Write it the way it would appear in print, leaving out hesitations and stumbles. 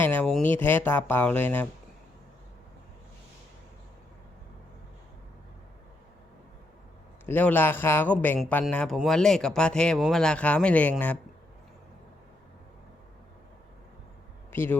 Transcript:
นะวงนี้แท้ตาเปล่าเลยนะครับ แล้วราคาก็แบ่งปันนะครับผมว่าเลขกับพระแท้ผมว่าราคาไม่แรงนะครับ พี่ดู